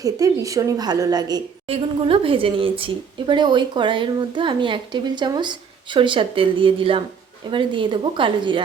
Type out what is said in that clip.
খেতে ভীষণই ভালো লাগে। বেগুনগুলো ভেজে নিয়েছি। এবারে ওই কড়াইয়ের মধ্যে আমি 1 টেবিল চামচ সরিষার তেল দিয়ে দিলাম। এবারে দিয়ে দেবো কালো জিরা।